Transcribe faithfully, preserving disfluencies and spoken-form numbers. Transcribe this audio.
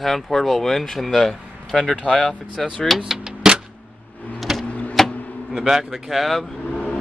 Portable winch and the fender tie-off accessories. In the back of the cab.